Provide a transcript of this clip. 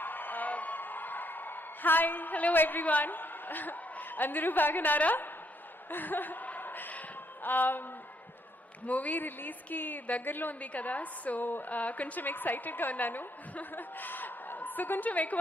Hi, hello everyone. అందరూ బాగున్నారా? Movie రిలీజ్కి దగ్గరలో ఉంది కదా, సో కొంచెం ఎక్సైటెడ్గా ఉన్నాను. సో కొంచెం ఎక్కువ.